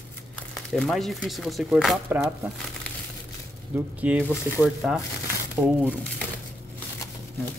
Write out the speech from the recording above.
É mais difícil você cortar prata do que você cortar ouro.